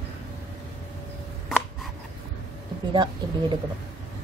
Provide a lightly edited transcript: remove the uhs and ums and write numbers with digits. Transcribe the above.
இப்படி தான் இப்படி எடுக்கணும்.